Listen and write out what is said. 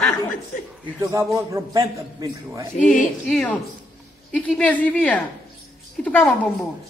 I tocava la trompeta, em penso, eh? Sí, i qui més hi havia? Qui tocava el bombo?